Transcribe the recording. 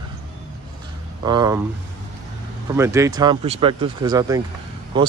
From a daytime perspective, because I think most